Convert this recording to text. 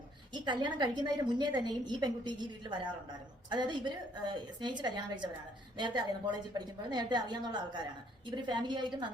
ഈ കല്യാണം കഴിക്കുന്നതിന് മുന്നേ തന്നെയും ഈ പെൺകുട്ടി ഈ വീട്ടിൽ വരാറുണ്ടായിരുന്നു. അതായത് ഇവര് സ്നേഹിച്ച് കല്യാണം കഴിച്ചവരാണ്. നേരത്തെ അറിയാം, കോളേജിൽ പഠിക്കുമ്പോൾ നേരത്തെ അറിയാവുന്ന ആൾക്കാരാണ്. ഇവർ ഫാമിലിയായിട്ടും.